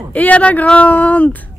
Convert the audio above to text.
Et il y a la grande.